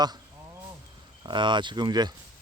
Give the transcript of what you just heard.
아, 지금 이제.